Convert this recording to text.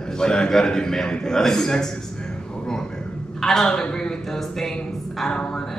It's like you got to do manly things. I think sexist now. Hold on now. I don't agree with those things. I don't want to.